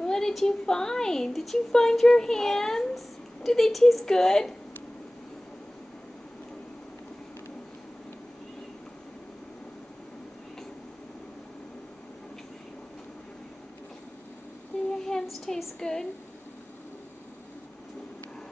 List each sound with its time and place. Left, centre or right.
0.0 s a woman's voice: centre
14.7 s child singing: centre
15.2 s a woman's voice: centre